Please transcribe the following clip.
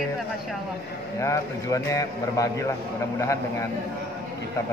Masya Allah. Ya, tujuannya berbagi lah. Mudah-mudahan dengan kita.